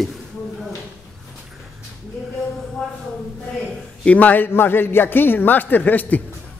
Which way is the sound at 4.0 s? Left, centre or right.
Left.